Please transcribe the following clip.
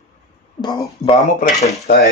Vamos a presentar.